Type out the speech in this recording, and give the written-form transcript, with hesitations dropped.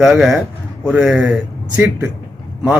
ஒரு சீட்டு.